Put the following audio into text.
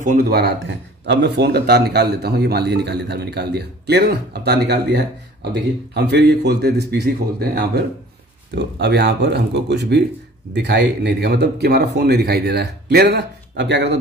Phone में दोबारा आते हैं। तो अब मैं फ़ोन का तार निकाल देता हूँ, ये मान लीजिए निकाल दिया, तार में निकाल दिया, क्लियर है ना। अब तार निकाल दिया है। अब देखिए हम फिर ये खोलते हैं, this PC खोलते हैं यहाँ पर, तो अब यहाँ पर हमको कुछ भी दिखाई नहीं दिखा, मतलब कि हमारा फ़ोन नहीं दिखाई दे रहा है, क्लियर है ना। अब क्या करता हूँ,